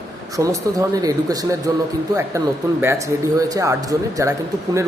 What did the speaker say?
সমস্ত ধরনের এডুকেশনের জন্য কিন্তু একটা নতুন ব্যাচ রেডি হয়েছে 8 জনের, যারা কিন্তু পুনের।